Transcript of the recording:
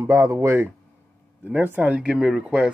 By the way, the next time you give me a request,